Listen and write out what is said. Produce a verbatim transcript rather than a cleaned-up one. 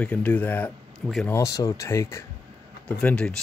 We can do that. We can also take the vintage.